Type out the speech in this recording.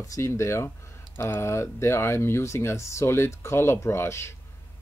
Seen there. There I'm using a solid color brush.